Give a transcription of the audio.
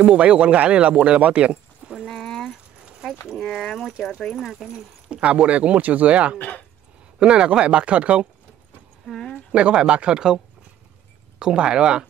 Cái bộ váy của con gái này là bộ này là bao tiền? Bộ này khách 1,5 triệu mà cái này. À, bộ này cũng 1,5 triệu à? Ừ. Cái này là có phải bạc thật không? Hả? Cái này có phải bạc thật không? Không phải đâu à?